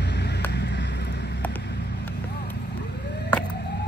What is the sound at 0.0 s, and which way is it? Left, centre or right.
Vehicle, left.